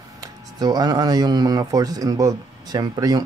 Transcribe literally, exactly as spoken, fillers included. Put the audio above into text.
So, ano-ano yung mga forces involved? Siyempre, yung